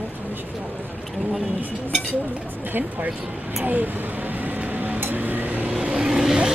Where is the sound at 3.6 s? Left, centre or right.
Right.